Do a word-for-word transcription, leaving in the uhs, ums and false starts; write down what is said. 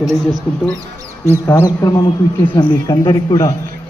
తెలియజేసుకుంటూ, ఈ కార్యక్రమంకు ఇచ్చేసిన మీకందరికీ కూడా.